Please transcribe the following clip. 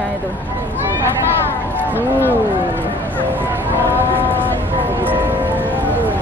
Itu.